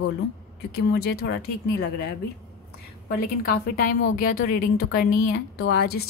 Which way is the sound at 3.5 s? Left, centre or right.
Left.